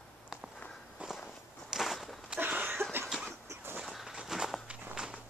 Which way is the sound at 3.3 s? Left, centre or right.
Right.